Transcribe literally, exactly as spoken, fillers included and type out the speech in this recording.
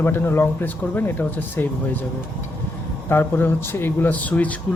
বাটনে long press করবেন, এটা হচ্ছে সেভ হয়ে যাবে। তারপরে হচ্ছে এগুলা সুইচগুলো।